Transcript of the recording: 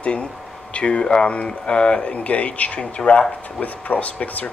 In to engage, to interact with prospects or